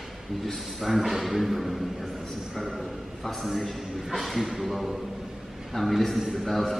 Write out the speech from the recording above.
He just stands by the window and he has this incredible fascination with the street below. And we listen to the bells.